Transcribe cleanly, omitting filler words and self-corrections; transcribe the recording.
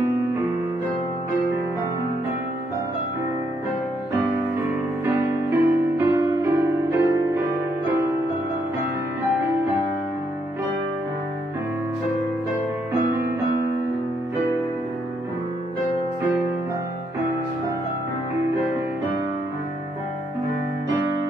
(no speech)